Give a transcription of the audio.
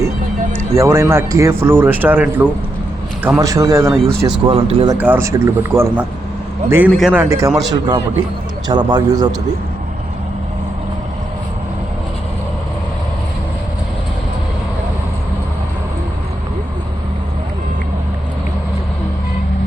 ఎవరైనా కేఫ్లు, రెస్టారెంట్లు కమర్షియల్గా ఏదైనా యూజ్ చేసుకోవాలంటే, లేదా కార్ షెడ్లు పెట్టుకోవాలన్నా, దేనికైనా అంటే కమర్షియల్ ప్రాపర్టీ చాలా బాగా యూజ్ అవుతుంది.